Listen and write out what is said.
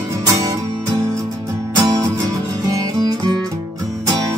(no speech)